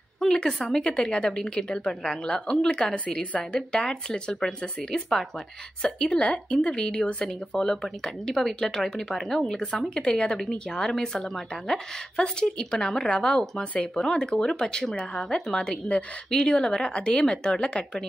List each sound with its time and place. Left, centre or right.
0.3 s a sound: centre
0.6 s a woman's voice: centre
9.9 s a woman's voice: centre